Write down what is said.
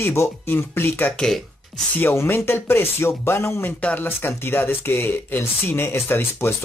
Implica que si aumenta el precio, van a aumentar las cantidades que el cine está dispuesto.